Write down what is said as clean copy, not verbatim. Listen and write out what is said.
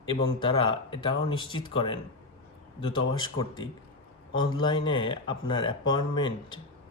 এবং তারা এটাও নিশ্চিত করেন দূতাবাস কর্তৃক অনলাইনে আপনার অ্যাপয়েন্টমেন্ট।